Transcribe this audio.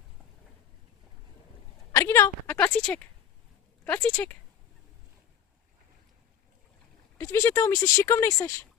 Argino, a klacíček. Klacíček. Teď víš, že to umíš, jsi šikovnej seš.